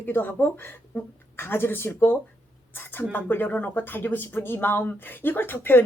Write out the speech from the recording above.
기도 하고 강아지를 싣고 차창 밖을 열어놓고 달리고 싶은 이 마음, 이걸 더 표현.